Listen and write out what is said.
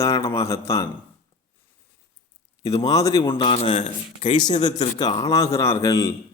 காரணமாகத்தான் இது மாதிரி உண்டான கைசேதத்திற்கு ஆளாகிறார்கள்.